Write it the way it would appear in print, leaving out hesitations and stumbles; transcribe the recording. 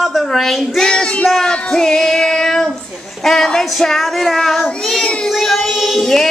The reindeers loved him, and they shouted out, Yeah.